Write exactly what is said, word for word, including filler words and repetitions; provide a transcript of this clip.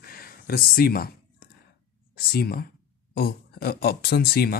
र सीमा सीमा ओ option सीमा।